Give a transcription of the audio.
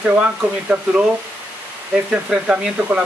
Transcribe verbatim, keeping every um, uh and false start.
Este banco mientras duró este enfrentamiento con la